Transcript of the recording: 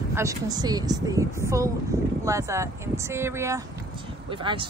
As you can see, it's the full leather interior with ice.